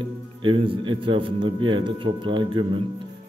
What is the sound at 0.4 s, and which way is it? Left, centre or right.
Speech, right.